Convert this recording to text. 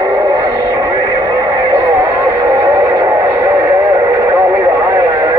Call me the Highlander.